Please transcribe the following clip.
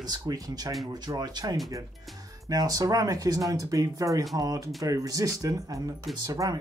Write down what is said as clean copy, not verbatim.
A squeaking chain or a dry chain again. Now, ceramic is known to be very hard and very resistant, and with ceramic